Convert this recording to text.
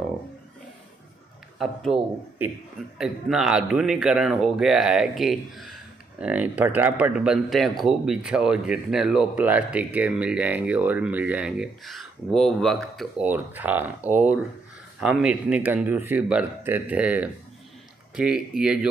अब तो इतना आधुनिकरण हो गया है कि फटाफट बनते हैं, खूब इच्छा हो जितने लो प्लास्टिक के मिल जाएंगे और मिल जाएंगे। वो वक्त और था, और हम इतनी कंजूसी बरतते थे कि ये जो।